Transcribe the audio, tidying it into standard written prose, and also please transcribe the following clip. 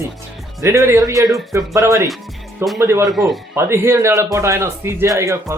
2027 ఫిబ్రవరి 9 వరకు 15 నెలల పాటు ఆయన సీజేఐగా.